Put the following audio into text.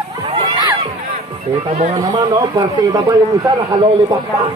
Kita mo nga naman, no? Partida pa yung isa, nakalolipop pa.